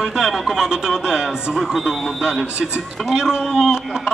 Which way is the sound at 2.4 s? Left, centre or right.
Right.